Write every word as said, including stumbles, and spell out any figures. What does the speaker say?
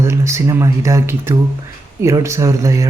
ಮೊದಲ ಸಿನಿಮಾ ಇದಾಗಿದ್ದು, ಎರಡು ಸಾವಿರದ.